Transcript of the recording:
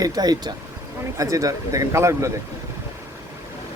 এটা এটা। আচ্ছা, এটা দেখেন, কালারগুলো দেখেন।